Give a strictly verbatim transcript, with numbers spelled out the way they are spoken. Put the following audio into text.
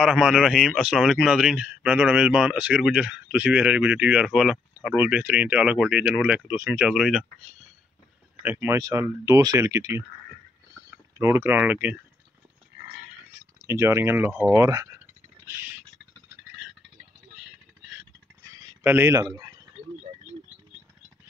रहमान रहीम। अस्सलाम वालेकुम नाज़रीन, मैं ਤੁਹਾਡਾ ਮੇਜ਼ਬਾਨ ਅਸਗਰ ਗੁੱਜਰ। ਤੁਸੀਂ ਵੇਖ ਰਹੇ ਗੁੱਜਰ ਟੀਵੀ ਆਰਫ ਵਾਲਾ। ਹਰ ਰੋਜ਼ ਬਿਹਤਰੀਨ ਤੇ ਆਲਾ ਕੁਆਲਿਟੀ ਦੇ ਜਾਨਵਰ ਲੈ ਕੇ ਦੋਸਤਾਂ ਵਿੱਚ ਹਾਜ਼ਰ ਹੋਈਦਾ। ਇੱਕ ਮਾਈ ਸਾਲ ਦੋ ਸੇਲ ਕੀਤੀਆਂ, ਲੋਡ ਕਰਾਉਣ ਲੱਗੇ, ਇਹ ਜਾ ਰਹੀਆਂ ਲਾਹੌਰ। ਪਹਿਲੇ ਇਹ ਲੱਗ ਲਓ।